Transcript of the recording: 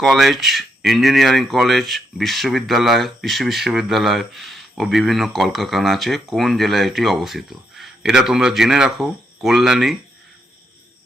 College, engineering college, বিশ্ববিদ্যালয়, কৃষি বিশ্ববিদ্যালয় ও বিভিন্ন কলকারখানা আছে। কোন জেলায় এটি অবস্থিত? এটা তোমরা জেনে রাখো, কল্যাণী।